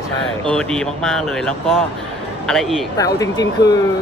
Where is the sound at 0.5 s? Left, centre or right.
Centre.